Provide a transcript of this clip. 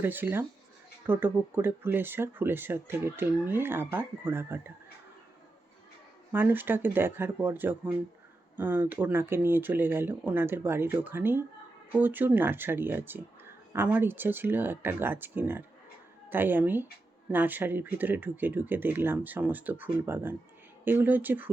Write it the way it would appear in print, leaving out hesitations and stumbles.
করেছিলাম টোটো বুক করে ফুলেশ্বর, ফুলেশ্বর থেকে ট্রেন নিয়ে আবার ঘোড়াঘাটা। মানুষটাকে দেখার পর যখন ওনাকে নিয়ে চলে গেল, ওনাদের বাড়ির ওখানেই প্রচুর নার্সারি আছে। আমার ইচ্ছা ছিল একটা গাছ কেনার, তাই আমি নার্সারির ভিতরে ঢুকে ঢুকে দেখলাম সমস্ত ফুল বাগান। এগুলো হচ্ছে ফুল।